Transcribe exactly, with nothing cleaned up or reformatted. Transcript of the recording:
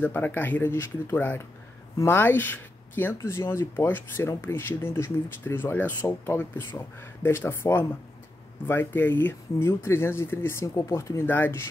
Para a carreira de escriturário. Mais quinhentos e onze postos serão preenchidos em dois mil e vinte e três. Olha só o top, pessoal. Desta forma, vai ter aí mil trezentas e trinta e cinco oportunidades.